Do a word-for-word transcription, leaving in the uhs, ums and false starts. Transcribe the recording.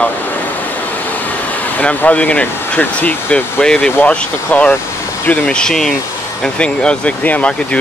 And I'm probably gonna critique the way they wash the car through the machine and think, I was like, damn, I could do